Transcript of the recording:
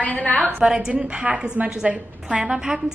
Them out. But I didn't pack as much as I planned on packing.